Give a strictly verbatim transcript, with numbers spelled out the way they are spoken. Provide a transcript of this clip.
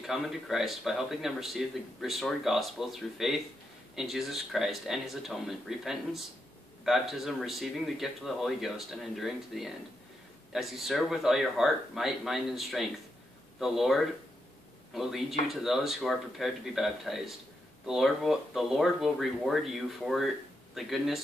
Come into Christ by helping them receive the restored gospel through faith in Jesus Christ and his atonement, repentance, baptism, receiving the gift of the Holy Ghost, and enduring to the end. As you serve with all your heart, might, mind, and strength, the Lord will lead you to those who are prepared to be baptized. The Lord will, the Lord will reward you for the goodness.